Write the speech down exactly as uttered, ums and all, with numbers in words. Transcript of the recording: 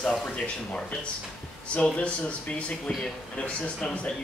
Uh, prediction markets. So this is basically kind of systems that you